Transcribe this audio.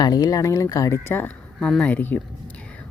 കളിയിലാണെങ്കിലും കടിച്ചാൽ നന്നായിരിക്കും.